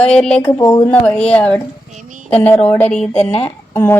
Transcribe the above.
ഗുരുവായൂരിലേക്ക് പോകുന്ന വഴി അവിടെ തന്നെ റോഡരികിൽ തന്നെ.